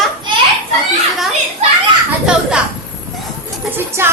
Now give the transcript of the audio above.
हा तिसरा, हा चौथा, अशी चार.